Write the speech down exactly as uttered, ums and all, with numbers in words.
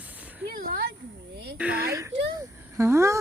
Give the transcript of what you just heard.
You like me, right? Ah.